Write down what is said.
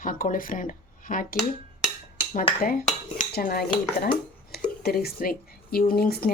ಹಾಕ್ಕೊಳ್ಳಿ ಫ್ರೆಂಡ್. ಹಾಕಿ ಮತ್ತು ಚೆನ್ನಾಗಿ ಈ ಥರ ತಿರುಗಿಸ್ರಿ. ಈವ್ನಿಂಗ್.